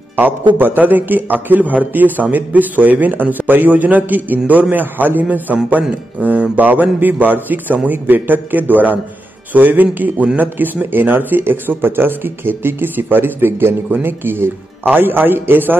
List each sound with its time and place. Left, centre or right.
0.1 s a man's voice: right